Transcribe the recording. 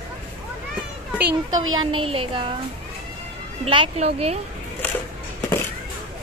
Pink तो वियान नहीं लेगा, ब्लैक लोगे?